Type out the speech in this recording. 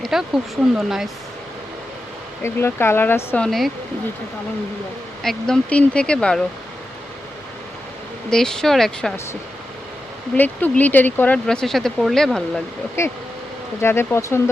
এটা খুব সুন্দর, নাইস। এগুলোর কালার আছে অনেক। যেটা কালারগুলো একদম 3 থেকে 12, 150 আর 180। এগুলো একটু গ্লিটারি করা ড্রেসের সাথে পরলে ভালো লাগবে। ওকে, তো যাদের পছন্দ।